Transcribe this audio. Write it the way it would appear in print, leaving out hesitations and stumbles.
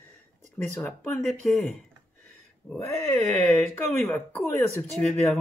Tu te mets sur la pointe des pieds. Ouais, comme il va courir ce petit bébé avant.